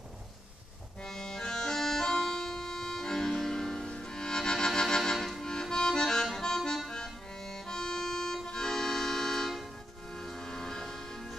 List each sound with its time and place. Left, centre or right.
1.0 s accordion: centre
5.1 s accordion: centre
5.4 s accordion: centre
6.4 s music: centre
8.5 s accordion: centre
10.1 s music: centre